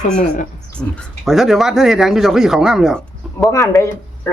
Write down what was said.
ซุมื้อ ข่อยถ้าเดี๋ยววัดถ้าเฮ็ดหยังพี่เจ้าคือสิเขางามแล้ว บ่งามได้